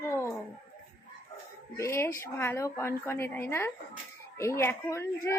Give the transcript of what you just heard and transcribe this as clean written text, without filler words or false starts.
ও বেশ ভালো কনকনে, তাই না? এই এখন যে।